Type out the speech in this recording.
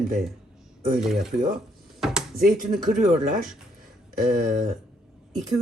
De öyle yapıyor. Zeytini kırıyorlar. 2.